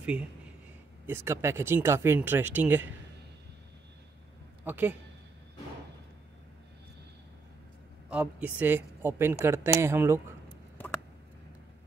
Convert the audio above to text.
है। इसका पैकेजिंग काफ़ी इंटरेस्टिंग है। ओके, अब इसे ओपन करते हैं हम लोग।